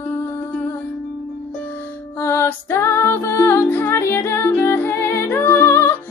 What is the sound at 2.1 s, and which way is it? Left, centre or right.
Music, left.